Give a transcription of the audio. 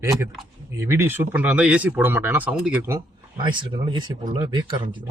வேகுது. Video shoot பண்ணுறதா AC போட மாட்டேன், ஏன்னா சவுண்டு கேட்கும், நாய்ஸ் இருக்கனால ஏசி போடல, வேக்க ஆரம்பிக்குது.